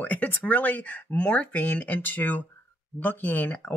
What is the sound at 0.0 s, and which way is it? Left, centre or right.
Speech, left.